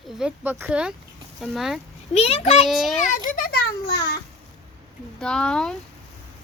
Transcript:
Evet, bakın. Hemen. Benim kardeşimin adı da Damla. Dam.